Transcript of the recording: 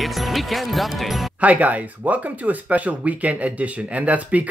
It's Weekend Update. Hi guys, welcome to a special weekend edition, and that's because